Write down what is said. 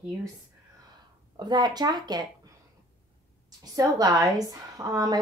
Use of that jacket. So guys, I